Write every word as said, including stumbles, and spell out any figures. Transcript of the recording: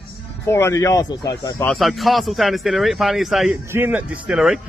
four hundred yards or so so far. So Castletown Distillery, apparently it's a gin distillery.